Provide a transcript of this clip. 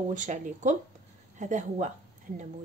نطولش عليكم، هذا هو النموذج.